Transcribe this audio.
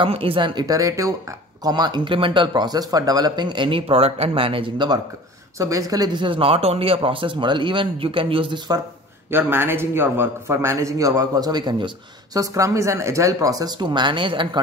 Scrum is an iterative, comma, incremental process for developing any product and managing the work. So basically this is not only a process model, even you can use this for your managing your work. For managing your work also we can use. So Scrum is an agile process to manage and